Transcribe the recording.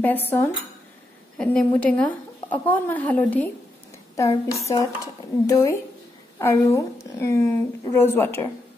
বেচন, নেমু টেঙা, অকণমান হালধি, তাৰপিছত দৈ আৰু ৰ'জ ৱাটাৰ।